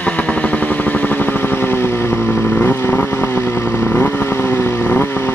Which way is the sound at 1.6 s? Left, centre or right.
Left.